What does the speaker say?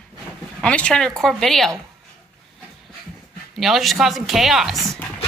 Mommy's trying to record video. And y'all are just causing chaos.